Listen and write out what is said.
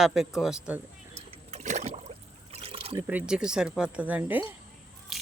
కాపు ఎక్కువ వస్తుంది. ఇది ఫ్రిడ్జ్కి సరిపోతుందండి.